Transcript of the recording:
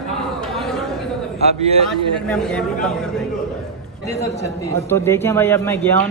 अब ये 5 मिनट में हम गेम खत्म कर देंगे। तो देखें भाई, अब मैं गया हूँ।